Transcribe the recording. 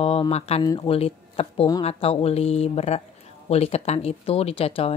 Makan uli tepung atau uli ketan itu dicocol.